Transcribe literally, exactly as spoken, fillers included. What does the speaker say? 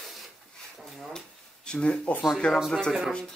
Tamam. Şimdi Osman Kerem'de Şimdi Osman tekrar. Kerem'in.